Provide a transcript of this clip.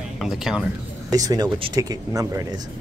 From the counter. At least we know which ticket number it is.